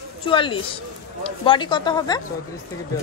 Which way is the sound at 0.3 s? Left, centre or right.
Centre.